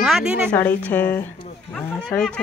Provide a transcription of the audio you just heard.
6:30, 6:30।